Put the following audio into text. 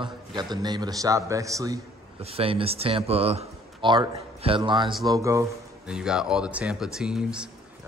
You got the name of the shop, Bexley, the famous Tampa art headlines logo. Then you got all the Tampa teams.